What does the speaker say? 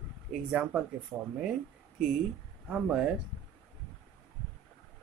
Example के form में कि अमर।